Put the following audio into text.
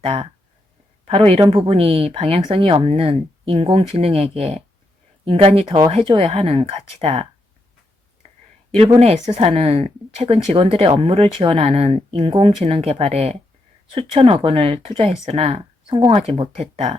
바로 이런 부분이 방향성이 없는 인공지능에게 인간이 더 해줘야 하는 가치다. 일본의 S사는 최근 직원들의 업무를 지원하는 인공지능 개발에 수천억 원을 투자했으나 성공하지 못했다.